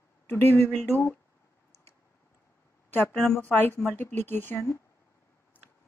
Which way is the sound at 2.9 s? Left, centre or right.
Left.